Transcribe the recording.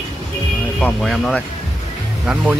Đấy, form của em nó đây. Gắn mô.